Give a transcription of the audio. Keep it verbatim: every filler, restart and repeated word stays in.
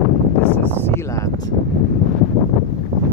This is Sealand.